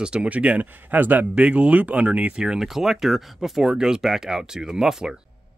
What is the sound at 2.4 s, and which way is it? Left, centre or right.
Speech, centre.